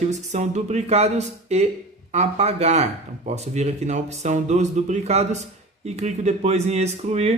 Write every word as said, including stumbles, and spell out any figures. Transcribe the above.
Que são duplicados e apagar. Então, posso vir aqui na opção dos duplicados e clico depois em excluir.